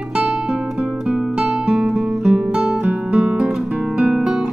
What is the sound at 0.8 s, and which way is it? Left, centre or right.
Guitar, centre.